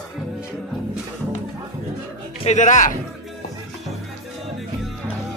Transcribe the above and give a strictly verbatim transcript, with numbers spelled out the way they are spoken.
इधर आ।